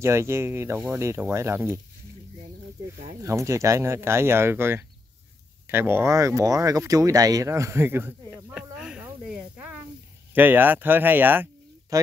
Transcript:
Chơi chứ đâu có đi rồi quẩy làm gì. Không chơi cải nữa, cải giờ coi cải bỏ gốc chuối đầy đó. Ghê vậy, thơ hay vậy?